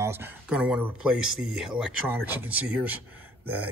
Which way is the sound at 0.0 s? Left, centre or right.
Centre.